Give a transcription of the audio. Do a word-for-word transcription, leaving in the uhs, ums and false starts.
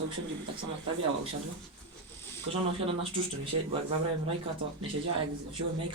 Usiądzie, bo tak samo jak ta biała usiadła. Tylko że ona usiadła na sztucznym, nie sie- bo jak zabrałem jajka, to nie siedziała, a jak wziąłem jajka,